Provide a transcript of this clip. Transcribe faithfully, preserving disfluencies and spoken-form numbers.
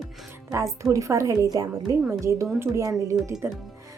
तर आज थोडीफार राहिली त्यामधली, म्हणजे दोन चुडी आणलेली होती तर.